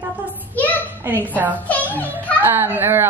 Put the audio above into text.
Got this? Yeah. I think so. And we're